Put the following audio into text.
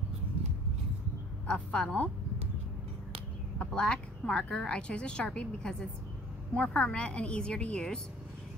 A funnel, a black marker. I chose a Sharpie because it's more permanent and easier to use.